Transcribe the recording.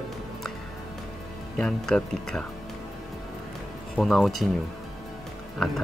Yang ketiga, Ronaldinho. Ada.